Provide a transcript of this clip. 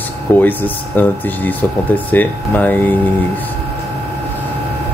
coisas antes disso acontecer, mas.